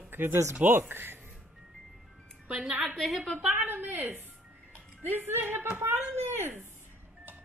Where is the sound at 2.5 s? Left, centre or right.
Right.